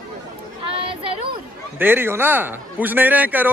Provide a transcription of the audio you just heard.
जरूर। दे रही हो ना, पूछ नहीं रहे करो।